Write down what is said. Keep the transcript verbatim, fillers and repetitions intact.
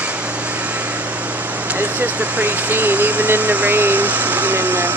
And it's just a pretty scene, even in the rain, even in the